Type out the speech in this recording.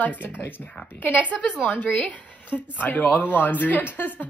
Likes to cook. Makes me happy. Okay, next up is laundry. I do all the laundry.